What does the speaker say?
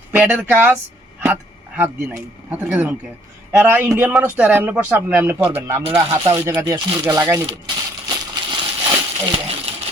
প্যাডের কাজ, হাত হাত দিয়ে নাই, হাতের কাজ এমন কে? এরা ইন্ডিয়ান মানুষ তো, এরা এমনি পড়ছে, আপনারা এমনি পরবেন না, আপনারা হাতা ওই জায়গা দিয়ে সুন্দর করে লাগাই নেবেন। এই দেখেন।